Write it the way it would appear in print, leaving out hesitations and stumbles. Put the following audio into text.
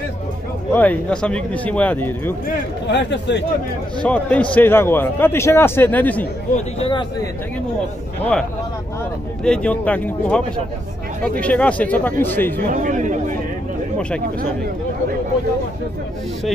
Olha aí, nosso amigo de cima, boiadeiro, viu? O resto é 6. Só tem 6 agora. O cara tem que chegar cedo, né, Dizinho? Pô, tem que chegar cedo, tem que moto. Olha, desde ontem tá aqui no curral, pessoal. Só tem que chegar cedo, só tá com 6, viu? Vou mostrar aqui, pessoal. 6.